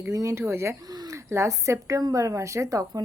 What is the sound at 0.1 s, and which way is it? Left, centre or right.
Speech, right.